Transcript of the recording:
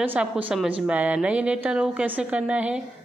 आपको समझ में आया ना ये लेटर ओ कैसे करना है?